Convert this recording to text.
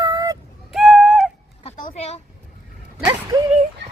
갔다 오세요. Let's go.